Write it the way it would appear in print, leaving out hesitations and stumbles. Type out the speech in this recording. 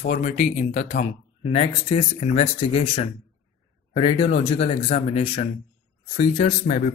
Deformity in the thumb. Next is investigation. Radiological examination. Features may be